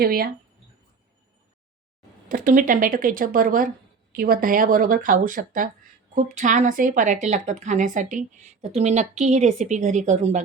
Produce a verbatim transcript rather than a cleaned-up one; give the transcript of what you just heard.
घेऊया. तर तुम्ही टमॅटो केचपबरोबर किंवा दह्याबरोबर खाऊ शकता. खूप छान असे पराठे लागतात खाण्यासाठी. तर तुम्ही नक्की ही रेसिपी घरी करून बघा.